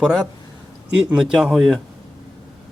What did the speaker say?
Вперед і натягує.